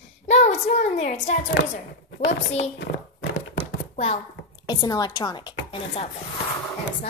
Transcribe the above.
No, it's not in there. It's Dad's razor. Whoopsie. Well, it's an electronic, and it's out there. And it's not.